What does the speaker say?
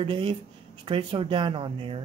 Dave, straight so down on there.